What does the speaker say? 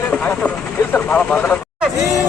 ಇಲ್ಲ ಸರ್, ಭಾಳ.